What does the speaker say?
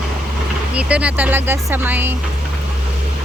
Dito na talaga sa may.